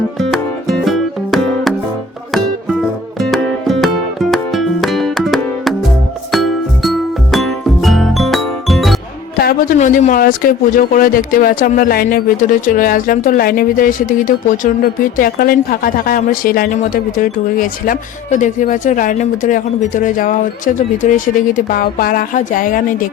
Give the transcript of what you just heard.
তারপর তো নন্দী মহারাজকে পুজো করে দেখতে পাচ্ছ আমরা লাইনের ভিতরে চলে আসলাম। তো লাইনের ভিতরে এসে দেখি তো প্রচণ্ড ভিড়। তো একটা লাইন ফাঁকা থাকায় আমরা সেই লাইনের মধ্যে ভিতরে ঢুকে গেছিলাম। তো দেখতে পাচ্ছ লাইনের ভিতরে এখন ভিতরে যাওয়া হচ্ছে। তো ভিতরে এসে দেখি তো পা রাখার জায়গা নেই।